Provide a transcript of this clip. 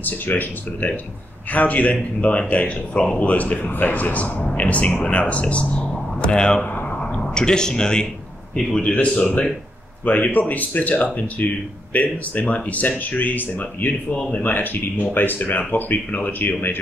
Situations for the dating. How do you then combine data from all those different phases in a single analysis? Now, traditionally, people would do this sort of thing, where you probably split it up into bins. They might be centuries, they might be uniform, they might actually be more based around pottery chronology or major